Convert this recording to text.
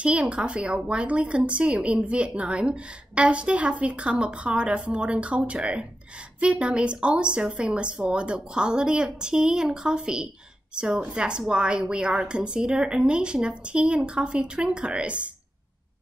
Tea and coffee are widely consumed in Vietnam as they have become a part of modern culture. Vietnam is also famous for the quality of tea and coffee, so that's why we are considered a nation of tea and coffee drinkers.